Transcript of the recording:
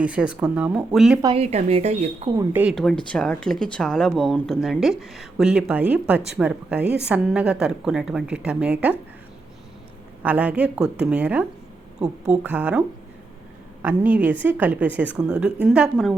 తీసేసుకుందాము. ఉల్లిపాయ టమాటా ఎక్కువ ఉంటే ఇటువంటి చాట్లకి చాలా బాగుంటుందండి. ఉల్లిపాయ, పచ్చిమిరపకాయ, సన్నగా తరుక్కున్నటువంటి టమాటా, అలాగే కొత్తిమీర, ఉప్పు, కారం అన్నీ వేసి కలిపేసేసుకుందాం. ఇందాక మనం